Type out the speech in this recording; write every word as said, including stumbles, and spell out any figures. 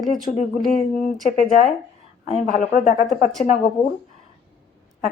চুড়িগুলি চেপে যায়। আমি ভালো করে দেখাতে পারছি না গোপুর।